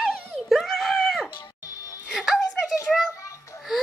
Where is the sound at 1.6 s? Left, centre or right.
Left.